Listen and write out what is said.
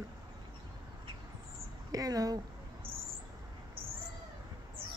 Hello.